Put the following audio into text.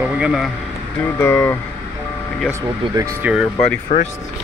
So we're gonna do the, I guess we'll do the exterior body first.